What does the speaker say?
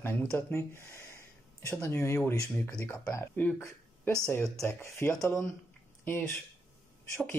Megmutatni, és hát nagyon jól is működik a pár. Ők összejöttek fiatalon, és sok